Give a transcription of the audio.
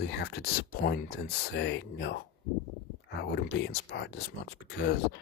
Have to disappoint and say no, I wouldn't be inspired this much because.